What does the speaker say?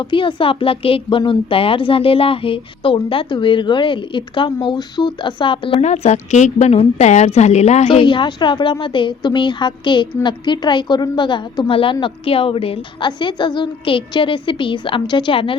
Fluffy असा आपला cake बनवून तयार झालेला आहे. तोंडात विरघळेल इतका मऊसूत असा आपला पुरणाचा केक बनवून तयार झालेला आहे. ह्या श्रावणामध्ये तुम्ही हा केक नक्की ट्राय करून बघा, तुम्हाला नक्की आवडेल. असेच अजून केकच्या रेसिपीज आमच्या चॅनल.